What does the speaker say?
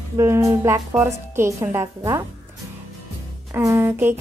Black forest cake ഉണ്ടാക്കുക. Cake.